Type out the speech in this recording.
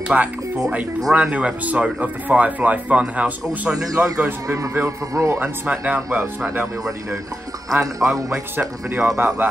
Back for a brand new episode of the Firefly Funhouse. Also, new logos have been revealed for Raw and SmackDown. Well, SmackDown we already knew, and I will make a separate video about that.